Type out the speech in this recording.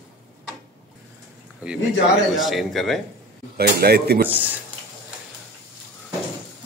अभी मैक्रोनी को स्ट्रेन कर रहे हैं। भाई इतनी।